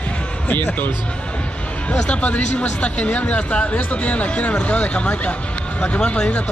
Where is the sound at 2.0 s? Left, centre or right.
Left.